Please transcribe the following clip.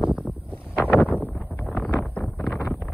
(no speech)